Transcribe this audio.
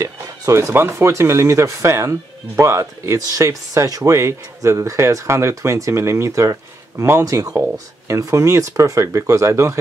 So it's 140mm fan, but it's shaped such way that it has 120mm mounting holes. And for me it's perfect because I don't